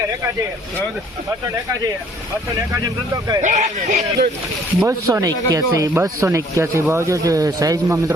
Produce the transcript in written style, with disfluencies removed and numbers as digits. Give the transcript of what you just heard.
81, 281, 281 ધંધો. 281, 281 ભાવ જો છે. સાઈઝમાં મિત્રો.